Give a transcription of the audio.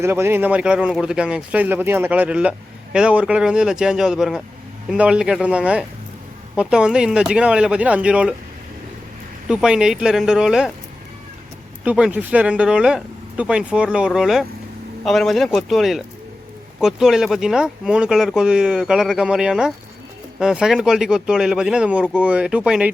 இதில் பார்த்தீங்கன்னா இந்த மாதிரி கலர் ஒன்று கொடுத்துருக்காங்க எக்ஸ்ட்ரா. இதில் பார்த்தீங்கன்னா அந்த கலர் இல்லை, ஏதோ ஒரு கலர் வந்து இதில் சேஞ்ச் ஆகுது பாருங்கள். இந்த வலையில் கேட்டிருந்தாங்க. மொத்தம் வந்து இந்த ஜிகினா வலையில் பார்த்தீங்கன்னா 5 ரோலு, 2.8ல் 2 ரோலு, 2.6ல் 2 ரோலு, 2.4ல் ஒரு ரோலு. அப்புறம் பார்த்தீங்கன்னா கொத்து வலையில் பார்த்தீங்கன்னா 3 கலர் இருக்க மாதிரியான செகண்ட் குவாலிட்டி கொத்து வலையில் பார்த்தீங்கன்னா இது ஒரு 2.8.